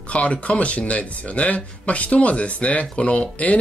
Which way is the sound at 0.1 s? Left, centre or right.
Left.